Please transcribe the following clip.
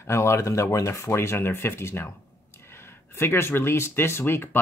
And a lot of them that were in their 40s are in their 50s now. Figures released this week by